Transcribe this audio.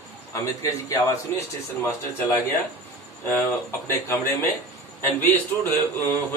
Ambedkar ji की आवाज सुनी, स्टेशन मास्टर चला गया अपने कमरे में। And we stood.